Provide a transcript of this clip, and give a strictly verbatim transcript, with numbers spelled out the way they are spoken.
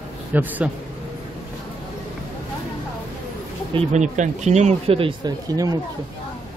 엽서. 여기 보니까 기념우표도 있어요. 기념우표.